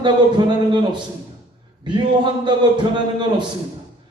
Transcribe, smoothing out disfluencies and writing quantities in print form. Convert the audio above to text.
한다고 변하는 건 없습니다. 미워한다고 변하는 건 없습니다.